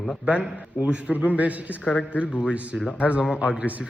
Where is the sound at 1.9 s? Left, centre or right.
Left.